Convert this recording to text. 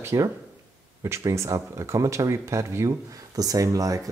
Here, which brings up a commentary pad view, the same like